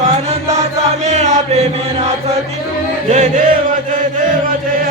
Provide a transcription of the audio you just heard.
आनंदाचा मेळा प्रेमे नाचती. जय देव जय देव जय.